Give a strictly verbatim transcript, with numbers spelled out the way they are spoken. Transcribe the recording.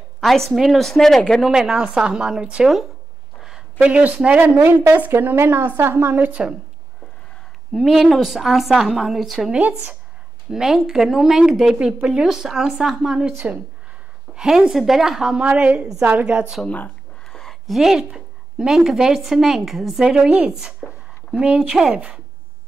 Այս մինուսները գնում են անսահմանություն, պլյուսները նույնպես գնում են անսահմանություն։ Մինուս անսահմանությունից մենք գնում ենք դեպի պլյուս անսահմանություն։ Հենց դրա համար է զարգացումը։ Երբ մենք վերցնենք զրոյից մինչև